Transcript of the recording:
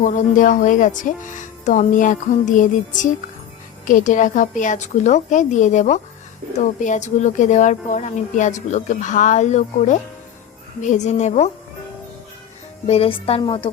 ফোড়ন দেওয়া হয়ে গেছে। তো আমি এখন দিয়ে দিচ্ছি কেটে রাখা পেঁয়াজগুলোকে দিয়ে দেব। তো পেঁয়াজগুলোকে দেওয়ার পর আমি পেঁয়াজগুলোকে ভালো করে ভেজে নেব বেরেস্তার মতো।